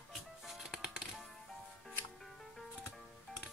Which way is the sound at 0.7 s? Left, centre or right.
Centre.